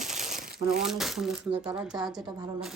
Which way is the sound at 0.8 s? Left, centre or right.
Centre.